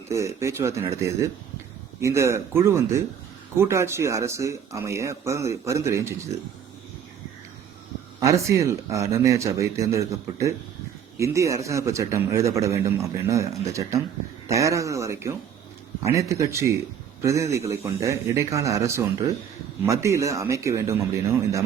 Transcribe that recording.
பேச்சுவார்த்தை நடத்தியது. இந்த குழு வந்து கூட்டாட்சி அரசு அமைய பரிந்துரையும் செஞ்சது. அரசியல் நிர்ணய சபை தேர்ந்தெடுக்கப்பட்டு இந்திய அரசமைப்பு சட்டம் எழுதப்பட வேண்டும் அப்படின்னு அந்த சட்டம் தயாராகிற வரைக்கும் அனைத்து கட்சி பிரதிநிதிகளை கொண்ட இடைக்கால அரசு ஒன்று மத்தியில் அமைக்க வேண்டும் அப்படின்னு இந்த.